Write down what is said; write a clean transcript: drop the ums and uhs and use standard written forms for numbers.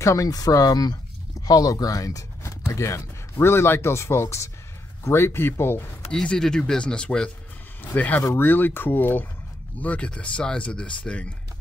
Coming from Hologrind again. Really like those folks. Great people, easy to do business with. They have a really cool, look at the size of this thing.